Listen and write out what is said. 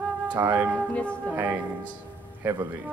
Time hangs heavily.